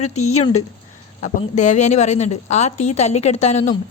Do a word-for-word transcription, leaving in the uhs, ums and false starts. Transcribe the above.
തീയുണ്ട്. അപ്പം ദേവയാനി പറയുന്നുണ്ട്, ആ തീ തല്ലിക്കെടുത്താനൊന്നും.